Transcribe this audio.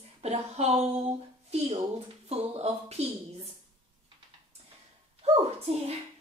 but a whole field full of peas. Oh dear.